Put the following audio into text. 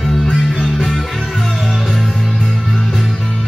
We could be heroes.